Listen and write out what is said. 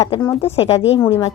হাতের মধ্যে, সেটা দিয়েই মুড়ি মাখিয়ে।